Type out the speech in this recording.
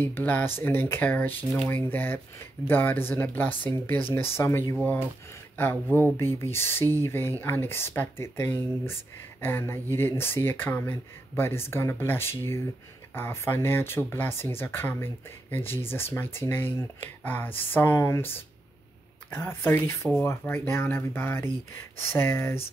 Blessed and encouraged knowing that God is in a blessing business. Some of you all will be receiving unexpected things and you didn't see it coming, but it's going to bless you. Financial blessings are coming in Jesus' mighty name. Psalms 34 right now, everybody says,